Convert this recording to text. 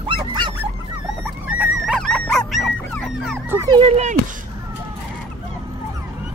Go get your lunch.